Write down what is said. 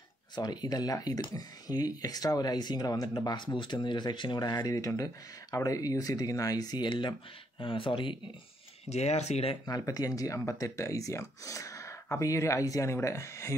Sorry, ഇതല്ല, ഇത് ഈ എക്സ്ട്രാ ഒരു ICയും കൂടെ വന്നിട്ടുണ്ട്. ബാസ് ബൂസ്റ്റ് എന്നൊരു സെക്ഷൻ ഇവിടെ ആഡ് ചെയ്തിട്ടുണ്ട്. അവിടെ യൂസ് ചെയ്തിരിക്കുന്ന IC LM, sorry, JRCയുടെ 4558 IC ആണ്. അപ്പോൾ ഈ ഒരു IC ആണ് ഇവിടെ.